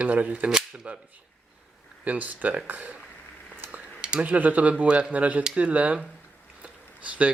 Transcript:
Na razie tym jeszcze bawić. Więc tak. Myślę, że to by było jak na razie tyle z